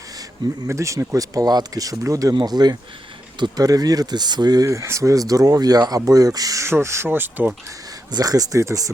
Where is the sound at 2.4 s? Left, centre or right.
Right.